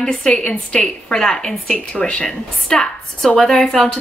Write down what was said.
To stay in state for that in-state tuition. Stats, so whether I fell into